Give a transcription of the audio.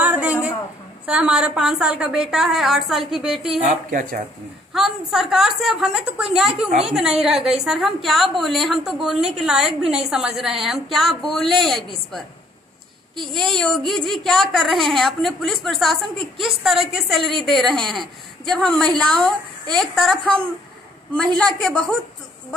मार देंगे। सर हमारा 5 साल का बेटा है, 8 साल की बेटी है। आप क्या चाहती हैं? हम सरकार से अब हमें तो कोई न्याय की उम्मीद नहीं रह गई सर। हम क्या बोलें, हम तो बोलने के लायक भी नहीं समझ रहे हैं। हम क्या बोलें अब इस पर कि ये योगी जी क्या कर रहे हैं, अपने पुलिस प्रशासन की किस तरह की सैलरी दे रहे हैं। जब हम महिलाओं, एक तरफ हम महिला के बहुत।